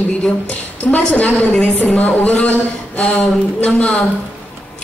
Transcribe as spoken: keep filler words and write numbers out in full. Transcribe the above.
Video ತುಂಬಾ ಚೆನ್ನಾಗಿ ಬಂದಿದೆ cinema. Over all ನಮ್ಮ.